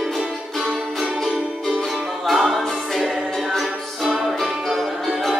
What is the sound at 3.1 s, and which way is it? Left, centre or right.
Music, centre.